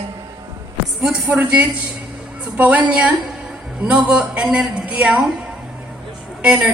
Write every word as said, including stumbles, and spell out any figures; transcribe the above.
Współtworzyć zupełnie nową energię. Energy.